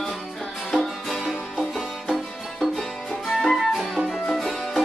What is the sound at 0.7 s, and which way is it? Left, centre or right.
Music, centre.